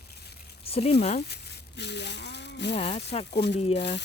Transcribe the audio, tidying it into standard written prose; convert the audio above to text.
Slim, hè? Ja. Ja, straks komt die.